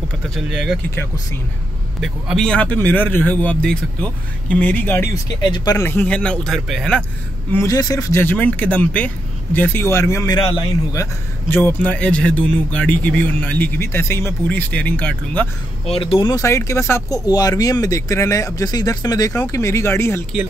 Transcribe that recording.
पता चल जाएगा कि क्या कुछ सीन है। देखो अभी यहाँ पे मिरर जो है वो आप देख सकते हो कि मेरी गाड़ी उसके एज पर नहीं है ना उधर पे है ना। मुझे सिर्फ जजमेंट के दम पे जैसे ही ORVM मेरा अलाइन होगा, जो अपना एज है दोनों गाड़ी की भी और नाली की भी, तैसे ही मैं पूरी स्टीयरिंग काट लूँगा। और दोनों साइड के बस आपको ORVM में देखते रहना है। अब जैसे इधर से मैं देख रहा हूँ कि मेरी गाड़ी हल्की।